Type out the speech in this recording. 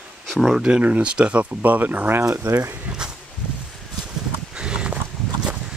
Some rhododendron and stuff up above it and around it there.